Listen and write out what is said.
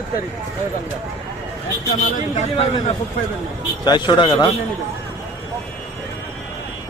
400 টাকা না?